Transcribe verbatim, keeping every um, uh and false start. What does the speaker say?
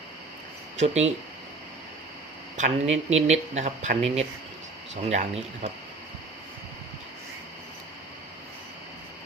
ชุดนี้ พันนิดนิดๆนะครับ พันนิดๆสองอย่างนี้นะครับ